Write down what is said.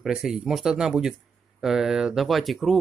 происходить. Может, одна будет давать икру.